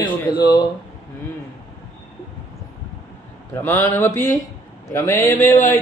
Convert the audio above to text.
खलु। प्रमाणमपि प्रमेयमेव।